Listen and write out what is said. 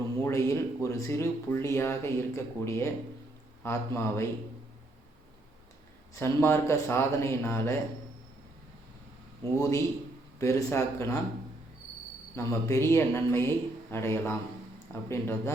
மூலையில் ஒரு சிறு புள்ளியாக இருக்கக்கூடிய ஆத்மாவை சன்மார்க்க சாதனையினால் ஊதி பெருசாக்குனா நம்ம பெரிய நன்மையை அடையலாம் அப்படின்றது தான்.